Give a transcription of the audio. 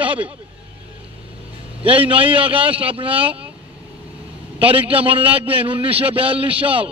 হবে। এই 9ই আগস্ট আপনারা তারিখটা মনে রাখবেন, 1942 সাল।